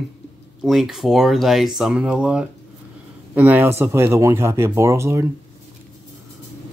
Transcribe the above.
Link 4 that I summoned a lot. And I also play the one copy of Borrelsword.